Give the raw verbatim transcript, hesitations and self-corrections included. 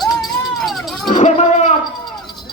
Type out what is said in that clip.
సమయం.